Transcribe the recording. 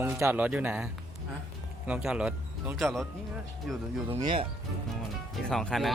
ลงจอดรถอยู่ไหน ฮะ ลงจอดรถ ลงจอดรถนี่นะอยู่ตรงเนี้ย นู่นอีกสองคันนะ